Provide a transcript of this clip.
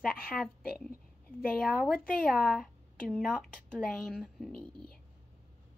That have been. They are what they are. Do not blame me.